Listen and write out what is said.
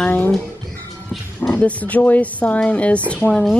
This joy sign is 20.